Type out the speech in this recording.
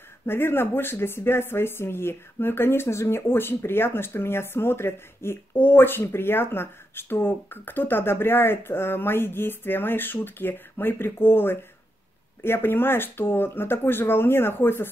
Наверное, больше для себя и своей семьи. Ну и, конечно же, мне очень приятно, что меня смотрят. И очень приятно, что кто-то одобряет мои действия, мои шутки, мои приколы. Я понимаю, что на такой же волне находится.